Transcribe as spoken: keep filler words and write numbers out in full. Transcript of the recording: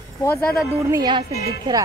बहुत ज़्यादा दूर नहीं, यहाँ से दिख रहा है।